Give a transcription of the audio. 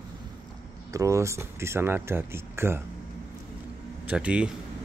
Terus di sana ada 3. Jadi.